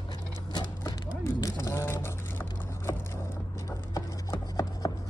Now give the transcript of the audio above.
Why are you looking at?